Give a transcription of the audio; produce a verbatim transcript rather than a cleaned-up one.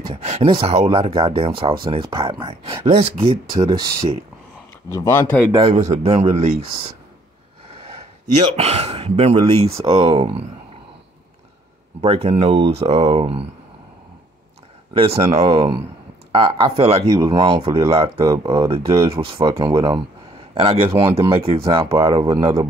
And there's a whole lot of goddamn sauce in this pot, man. Let's get to the shit. Gervonta Davis has been released. Yep, been released. Um, breaking news. Um, listen, um, I, I feel like he was wrongfully locked up. Uh, the judge was fucking with him. And I guess wanted to make an example out of another.